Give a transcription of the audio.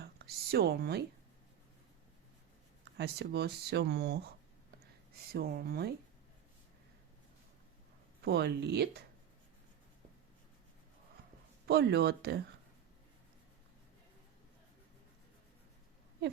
Так, сьомий. А сьомог. Сьомий. Політ. Польоти. І